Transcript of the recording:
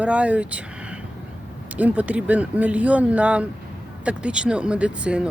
Збирають, їм потрібен мільйон на тактичну медицину.